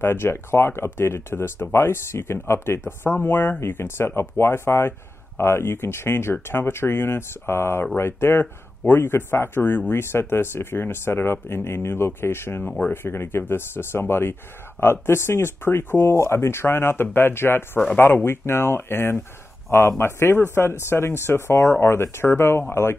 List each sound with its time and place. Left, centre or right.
0.0 s speech: left
3.2 s speech: left